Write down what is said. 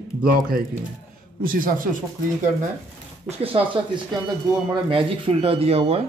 Block है कि नहीं, उस हिसाब से उसको क्लीन करना है। उसके साथ साथ इसके अंदर दो हमारा मैजिक फिल्टर दिया हुआ है।